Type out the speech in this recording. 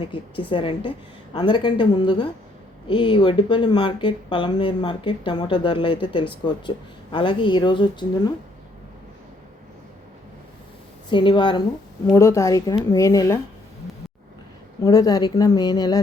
Click చేశారంటే అందరికంటే ముందుగా ఈ Vaddipalli market, Palamaner market tomato ధరలు అయితే తెలుసుకోవచ్చు. అలాగే ఈరోజు వచ్చిందను శనివారము 3వ తారీఖున మే నెల, 3వ తారీఖున మే నెల.